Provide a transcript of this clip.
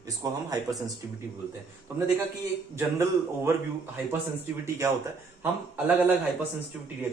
इसको हम hyper sensitivity बोलते हैं। तो हमने देखा कि एक general overview hyper sensitivity क्या होता है। हम अलग अलग हाइपर सेंसिटिविटी।